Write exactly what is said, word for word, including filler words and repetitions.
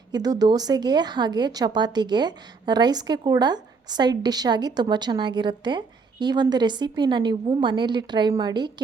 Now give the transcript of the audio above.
ಇದು ದೋಸೆಗೆ ಹಾಗೆ ಚಪಾತಿಗೆ, ರೈಸ್ಗೆ ಕೂಡ ಸೈಡ್ ಡಿಶ್ ಆಗಿ ತುಂಬ ಚೆನ್ನಾಗಿರುತ್ತೆ. ಈ ಒಂದು ರೆಸಿಪಿನ ನೀವು ಮನೆಯಲ್ಲಿ ಟ್ರೈ ಮಾಡಿ.